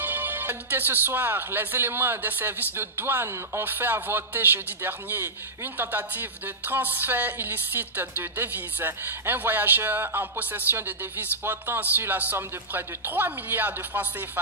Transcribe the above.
Ce soir, les éléments des services de douane ont fait avorter jeudi dernier une tentative de transfert illicite de devises. Un voyageur en possession de devises portant sur la somme de près de 3 milliards de francs CFA.